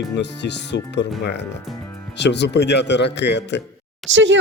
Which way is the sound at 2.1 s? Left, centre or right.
Left.